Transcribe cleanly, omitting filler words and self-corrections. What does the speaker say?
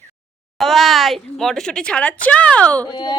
বাবাই, মটরশুঁটি ছাড়াচ্ছ?